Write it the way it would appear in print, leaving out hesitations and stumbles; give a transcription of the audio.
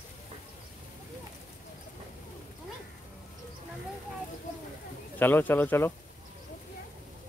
चलो चलो चलो।